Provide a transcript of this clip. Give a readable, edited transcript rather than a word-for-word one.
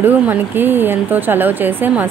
మనకి ఎంతో చలవ చేసే.